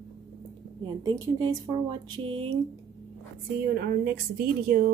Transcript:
Yan. Thank you guys for watching. See you in our next video.